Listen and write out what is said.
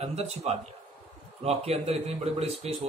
अंदर छिपा दिया। रॉक के अंदर इतने बड़े बड़े स्पेस।